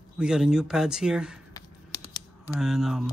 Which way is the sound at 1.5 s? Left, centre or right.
Centre.